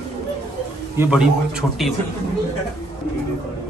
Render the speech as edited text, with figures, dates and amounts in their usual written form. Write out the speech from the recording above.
ये बड़ी छोटी भाई।